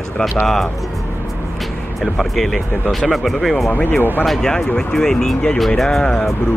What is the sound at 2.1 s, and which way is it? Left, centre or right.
Speech, centre.